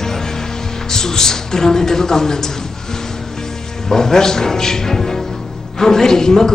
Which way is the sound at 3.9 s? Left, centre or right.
Centre.